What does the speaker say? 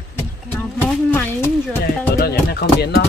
Nó mày rồi. Tôi đó nhỉ, không tiền nó.